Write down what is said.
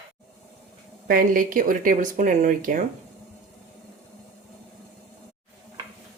പാനിലേക്ക് 1 table spoon എണ്ണ ഒഴിക്കാം.